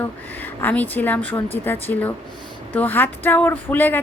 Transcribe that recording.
আমি ছিলাম, সঞ্চিতা ছিল। তো হাতটা ওর ফুলে গেছে।